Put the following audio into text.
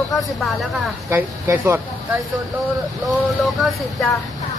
90 บาทแล้วค่ะ ไก่สด ไก่สดโล 90จ้ะ